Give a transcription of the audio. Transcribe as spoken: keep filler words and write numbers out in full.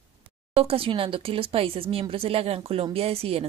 Ocasionando que los países miembros de la Gran Colombia decidieran.